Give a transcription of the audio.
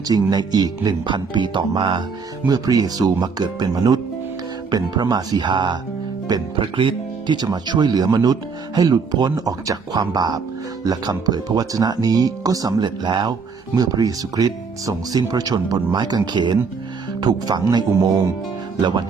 จริงในอีก 1,000 ปีต่อมา เมื่อพระเยซูมาเกิดเป็นมนุษย์ เป็นพระมาสีฮา เป็นพระคริสต์ที่จะมาช่วยเหลือมนุษย์ให้หลุดพ้นออกจากความบาป และคำเผยพระวจนะนี้ก็สำเร็จแล้ว เมื่อพระเยซูคริสต์ทรงสิ้นพระชนม์บนไม้กางเขน ถูกฝังในอุโมงค์และวัน